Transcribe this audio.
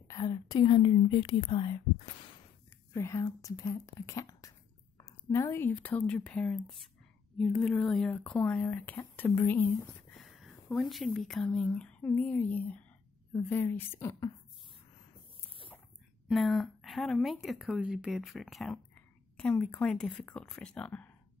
Out of 255 for how to pet a cat. Now that you've told your parents you literally require a cat to breathe, one should be coming near you very soon. Now, how to make a cozy bed for a cat can be quite difficult for some.